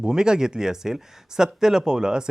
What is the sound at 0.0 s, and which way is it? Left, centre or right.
Speech, centre.